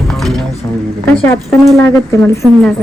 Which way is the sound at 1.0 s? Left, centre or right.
Centre.